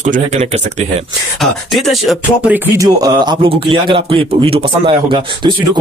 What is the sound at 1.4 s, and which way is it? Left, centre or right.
Speech, centre.